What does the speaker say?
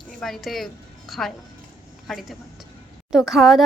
এই বাড়িতে খায় না হাঁড়িতে ভাত। তো খাওয়া।